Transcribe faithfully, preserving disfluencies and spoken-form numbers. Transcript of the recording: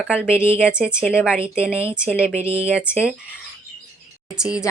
সকাল বেরিয়ে গেছে, ছেলে বাড়িতে নেই, ছেলে বেরিয়ে গেছে।